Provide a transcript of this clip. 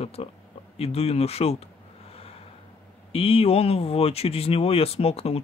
Это Arduino Shield. И через него я смог научиться.